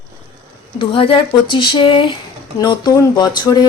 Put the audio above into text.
2025-এ নতুন বছরে।